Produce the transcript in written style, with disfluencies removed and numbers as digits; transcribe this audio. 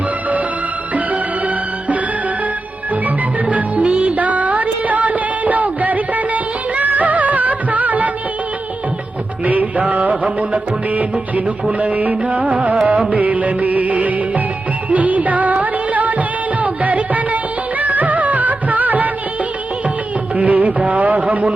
నీ దారిలో నేను గరికనైనా చాలని. నీ దాహమునకు నేను చినుకునైనా మేలని. నీ దారిలో నేను గరికనైనా చాలని. నీ దాహము.